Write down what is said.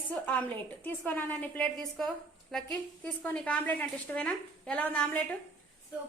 Omelette తీసుకో నాన్న, నీ ప్లేట్ తీసుకో. లక్కీ తీసుకో. నీకు ఆమ్లెట్ అంటే ఇష్టమేనా? ఎలా ఉంది ఆమ్లెట్?